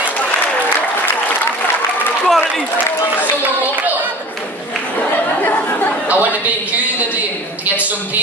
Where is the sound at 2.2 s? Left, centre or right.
Centre.